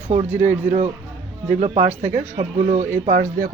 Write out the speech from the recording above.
4080 যেগুলো পার্টস থাকে সবগুলো এই পার্টস দিয়ে।